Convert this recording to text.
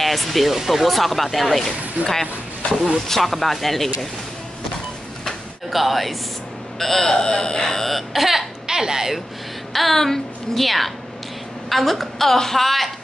Ass bill, but we'll talk about that later, okay? We will talk about that later. Guys, hello. Yeah, I look a hot